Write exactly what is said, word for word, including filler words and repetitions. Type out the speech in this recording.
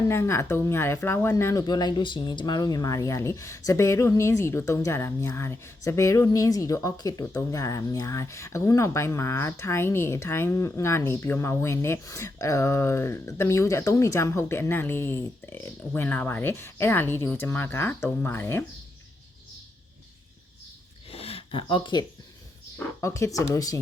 နံ့ကအသုံးများတယ် flower နံ့လို့ပြောလိုက်လို့ရှိရင်ကျမတို့မြန်မာတွေကလေစပယ်တို့နှင်းဆီတို့သုံးကြတာများတယ်စပယ်တို့နှင်းဆီတို့ orchid တို့သုံးကြတာများတယ်အခုနောက်ပိုင်းမှာထိုင်းနေထိုင်းကနေပြီးတော့မှဝင်တဲ့အဲတမျိုးကြအသုံးနေကျမဟုတ်တဲ့အနံ့လေးဝင်လာပါတယ်အဲ့ဒါလေးတွေကိုကျမကသုံးပါတယ် orchid orchid ဆိုလို့ရှိ